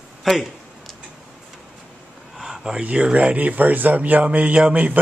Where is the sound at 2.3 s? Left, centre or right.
Centre.